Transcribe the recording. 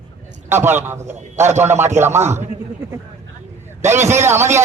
என்ன பண்ணலாம்? அதுக்கு வேற தொண்டை மாத்திக்கலாமா? தயவு செய்து அமைதியா.